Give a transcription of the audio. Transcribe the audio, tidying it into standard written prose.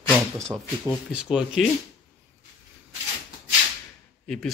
Pronto, pessoal, piscou aqui. E piscou.